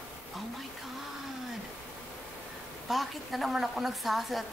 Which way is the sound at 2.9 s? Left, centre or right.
Centre.